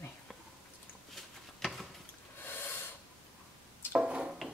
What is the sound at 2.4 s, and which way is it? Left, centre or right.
Snort, left.